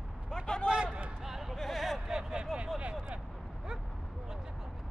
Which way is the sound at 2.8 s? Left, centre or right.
Right.